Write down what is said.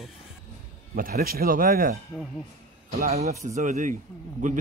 ما تحركش الحيطة بقى، خليها على نفس الزاوية دي. قول.